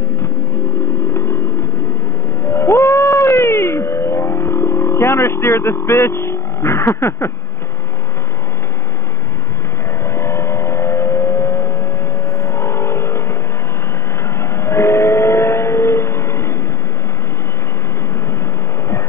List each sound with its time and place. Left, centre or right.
2.4 s cat: left
4.0 s music: left
4.4 s speech: left
10.0 s vehicle: left
14.4 s train: left